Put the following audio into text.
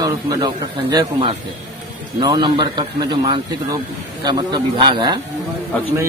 और उसमें डॉक्टर संजय कुमार थे। 9 नंबर कक्ष में जो मानसिक रोग का मतलब विभाग है, उसमें।